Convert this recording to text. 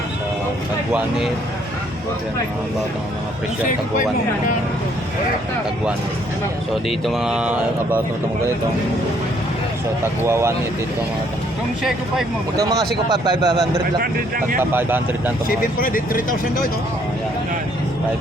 Sa tag 1.8. Yan, mga about ang mga presyo tag 1.8. Tag 1.8. So dito mga about ng mga ganito. So tag 1.8 dito mga ito. Kung Seiko 5 mo. Ito mga Seiko 5, 500 lang. Tagpa 500 lang ito. 7 pala, 3,000 daw ito. Oh, yan.